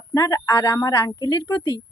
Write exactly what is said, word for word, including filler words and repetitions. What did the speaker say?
আপনার আর আমার আঙ্কেলের প্রতি।